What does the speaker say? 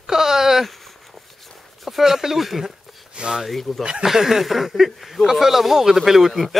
Hva føler piloten? Nei, ingen kommentar. Hva føler broren til piloten?